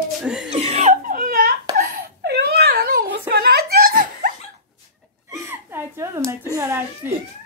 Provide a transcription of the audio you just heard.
Uyu mwana ni umuswa, nta kibazo na kimwe arakira.